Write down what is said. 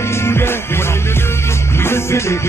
One in a million. Listen it.